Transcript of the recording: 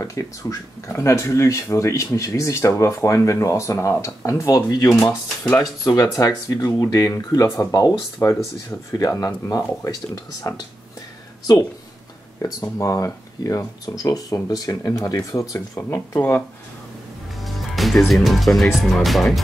Paket zuschicken kann. Und natürlich würde ich mich riesig darüber freuen, wenn du auch so eine Art Antwortvideo machst, vielleicht sogar zeigst, wie du den Kühler verbaust, weil das ist für die anderen immer auch recht interessant. So, jetzt nochmal hier zum Schluss so ein bisschen NHD 14 von Noctua. Und wir sehen uns beim nächsten Mal bei.